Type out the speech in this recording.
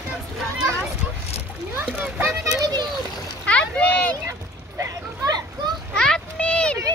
هات مين؟ هات مين؟